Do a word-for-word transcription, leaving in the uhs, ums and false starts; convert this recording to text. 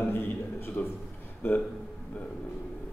He sort of the, the